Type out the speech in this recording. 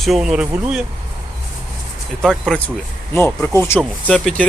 Все воно регулює і так працює. Но прикол в чому? Ця.